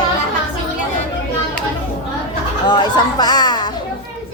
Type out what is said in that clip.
Oh, isang paa.